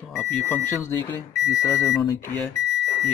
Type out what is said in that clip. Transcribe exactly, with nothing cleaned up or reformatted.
तो आप ये फंक्शंस देख लें किस तरह से उन्होंने किया है। ये।